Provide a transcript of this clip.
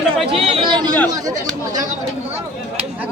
পাইছি।